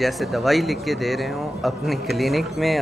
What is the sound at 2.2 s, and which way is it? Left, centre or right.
Speech, centre.